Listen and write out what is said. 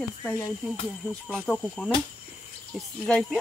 Aqueles pés de aipim que a gente plantou com conê. Esses aipim.